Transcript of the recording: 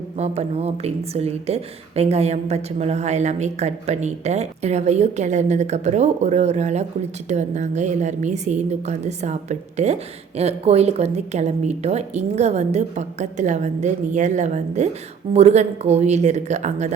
உப்புமா பண்ணுவோம் அப்படின்னு சொல்லிட்டு வெங்காயம் பச்சை மிளகாய் எல்லாமே கட் பண்ணிட்டேன். ரவையும் கிளறினதுக்கப்புறம் ஒரு ஒரு ஆளாக குளிச்சுட்டு வந்தாங்க. எல்லாருமே சேர்ந்து உட்காந்து சாப்பிட்டு கோயிலுக்கு வந்து கிளம்பிட்டோம். இங்கே வந்து பக்கத்தில் வந்து நியரில் வந்து முருகன் கோவில் இருக்குது. அங்கே தான்.